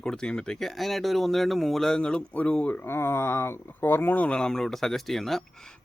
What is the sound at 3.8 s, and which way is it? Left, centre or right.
Speech, left.